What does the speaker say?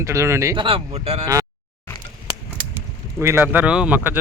చూడండి, వీళ్ళందరూ మొక్కజొన్న.